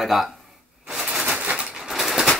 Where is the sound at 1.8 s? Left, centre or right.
Centre.